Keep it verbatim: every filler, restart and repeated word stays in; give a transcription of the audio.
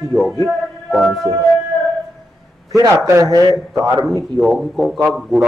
यौगिक कौन से होंगे। फिर आता है कार्बनिक यौगिकों का गुणा।